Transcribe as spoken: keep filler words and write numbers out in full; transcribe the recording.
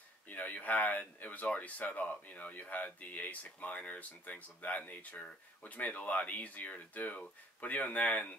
You know, you had, it was already set up, you know, you had the ASIC miners and things of that nature, which made it a lot easier to do. But even then,